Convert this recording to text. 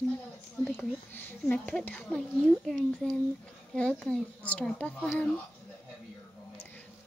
It'll be great. And I put my new earrings in. They look like Star Bethlehem.